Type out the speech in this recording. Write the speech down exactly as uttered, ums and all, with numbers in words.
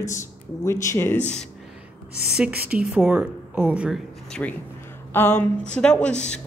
Which is sixty-four over three. Um, so that was